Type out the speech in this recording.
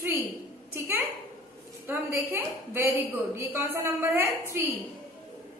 3। ठीक है, तो हम देखें, वेरी गुड, ये कौन सा नंबर है? 3।